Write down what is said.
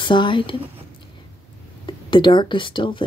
Side, the dark is still